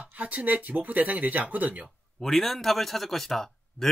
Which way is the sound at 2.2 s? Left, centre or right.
Centre.